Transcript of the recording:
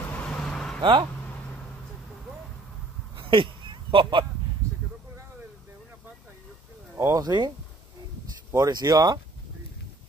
¿Ah? Se colgó. Se quedó colgado de una pata y yo ¿Oh, sí? Pobrecillo, ¿ah?